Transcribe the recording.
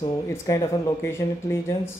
So it's kind of a location intelligence.